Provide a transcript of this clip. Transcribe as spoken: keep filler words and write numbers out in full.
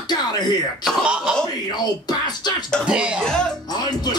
Out of here! Beat old bastard! Yeah. I'm the